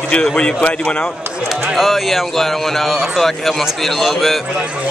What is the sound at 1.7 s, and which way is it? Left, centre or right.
Speech, centre.